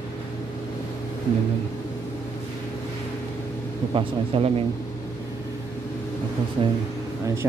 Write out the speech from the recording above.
Ganun. Papasok yung salamin. Tapos ayan siya.